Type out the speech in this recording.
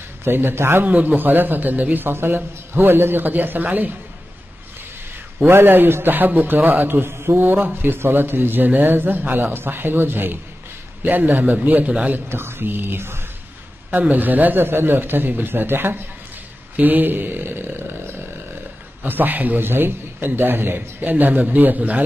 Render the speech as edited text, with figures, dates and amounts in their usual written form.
فإن تعمد مخالفة النبي صلى الله عليه وسلم هو الذي قد يأثم عليه. ولا يستحب قراءة السورة في صلاة الجنازة على أصح الوجهين، لأنها مبنية على التخفيف. أما الجنازة فإنه يكتفي بالفاتحة في أصح الوجهين عند أهل العلم، لأنها مبنية على.